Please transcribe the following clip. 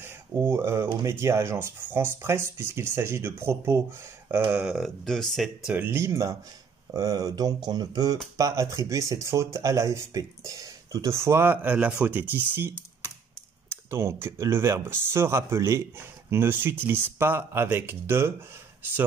Ou aux médias Agence France Presse, puisqu'il s'agit de propos de cette LIM, donc on ne peut pas attribuer cette faute à l'AFP. Toutefois, la faute est ici. Donc le verbe se rappeler ne s'utilise pas avec de. Se